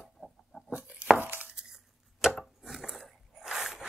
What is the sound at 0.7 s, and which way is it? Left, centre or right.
Chopping, right.